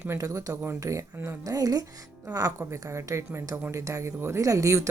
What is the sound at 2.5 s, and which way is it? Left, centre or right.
A woman's voice, right.